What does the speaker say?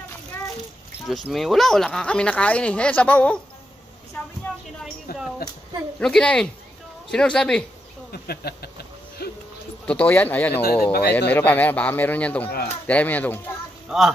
Diyos me, wala ka kami nakain eh. Eh, sabaw oh. Sabi niya, kinain niyo daw. Anong kinain? Sino nagsabi? Totoo yan? Ayan, oo. Ayan, meron pa, meron. Baka meron yan tong. Tira mo yan tong. Ah.